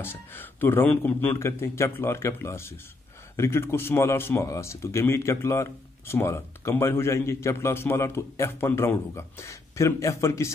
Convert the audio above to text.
है। तो राउंड को डिनोट करते हैं capital R capital R से, रिक्रिट को small are small are से, तो gamete capital R small r combine हो जाएंगे, capital R small are, तो F1 round होगा। फिर हम F1 की।